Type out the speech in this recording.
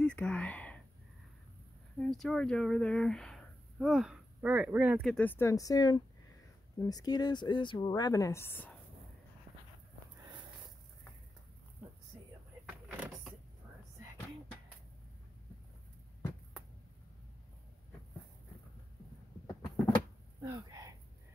This guy. There's George over there. Oh, all right, we're gonna have to get this done soon. The mosquitoes is ravenous. Let's see if I can sit for a second. Okay.